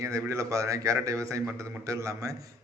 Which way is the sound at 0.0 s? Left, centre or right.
Right.